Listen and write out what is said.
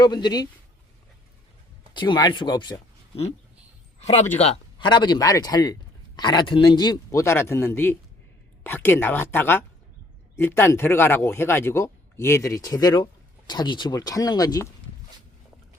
여러분들이 지금 알 수가 없어. 응? 할아버지가 할아버지 말을 잘 알아듣는지 못 알아듣는지 밖에 나왔다가 일단 들어가라고 해가지고 얘들이 제대로 자기 집을 찾는 건지.